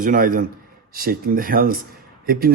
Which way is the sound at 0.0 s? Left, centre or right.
Right.